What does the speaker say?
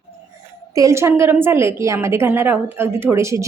तेल छान गरम झालं की यामध्ये घालणार आहोत अगदी थोडेसे.